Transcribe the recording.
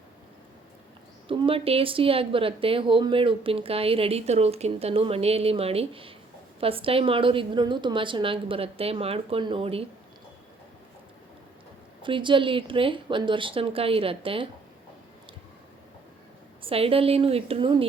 ತುಂಬ ಟೇಸ್ಟಿಯಾಗಿ ಬರುತ್ತೆ. ಹೋಮ್ ಮೇಡ್ ಉಪ್ಪಿನಕಾಯಿ ರೆಡಿ ತರೋದಕ್ಕಿಂತನೂ ಮನೆಯಲ್ಲಿ ಮಾಡಿ ಫಸ್ಟ್ ಟೈಮ್ ಮಾಡೋರಿದ್ರೂ ತುಂಬ ಚೆನ್ನಾಗಿ ಬರುತ್ತೆ. ಮಾಡ್ಕೊಂಡು ನೋಡಿ. ಫ್ರಿಜ್ಜಲ್ಲಿ ಇಟ್ಟರೆ ಒಂದು ವರ್ಷ ತನಕ ಇರುತ್ತೆ. ಸೈಡಲ್ಲೇನು ಇಟ್ಟರು.